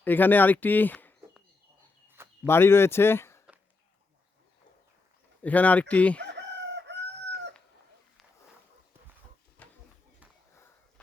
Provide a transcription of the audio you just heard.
এখানে আরেকটি বাড়ি রয়েছে। এখানে আরেকটি।